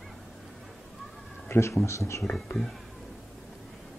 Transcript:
Βρίσκομαι στην ισορροπία.